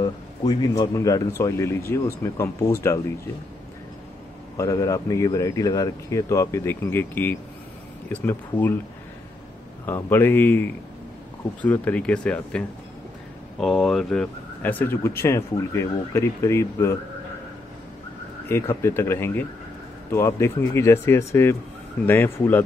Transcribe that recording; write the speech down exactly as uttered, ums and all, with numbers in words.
कोई भी normal garden soil ले लीजिए, उसमें कंपोस्ट डाल दीजिए, और अगर आपने ये वैरायटी लगा रखी है तो आप ये देखेंगे कि इसमें फूल बड़े ही खूबसूरत तरीके से आते हैं और ऐसे जो गुच्छे हैं फूल के वो करीब करीब एक हफ्ते तक रहेंगे। तो आप देखेंगे कि जैसे जैसे नए फूल आते।